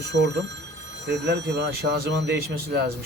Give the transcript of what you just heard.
Sordum. Dediler ki bana şanzıman değişmesi lazım.